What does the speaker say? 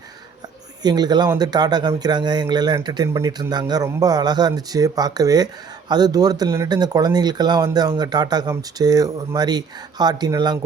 எங்களுக்கெல்லாம் வந்து டாட்டா காமிக்கிறாங்க, எங்களெல்லாம் என்டர்டெயின் பண்ணிகிட்டு இருந்தாங்க. ரொம்ப அழகாக இருந்துச்சு பார்க்கவே. அது தூரத்தில் நின்றுட்டு இந்த குழந்தைங்களுக்கெல்லாம் வந்து அவங்க டாட்டா காமிச்சிட்டு ஒரு மாதிரி ஹார்ட்டினெல்லாம்.